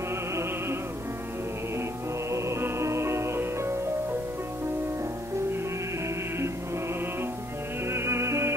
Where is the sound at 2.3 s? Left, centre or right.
Right.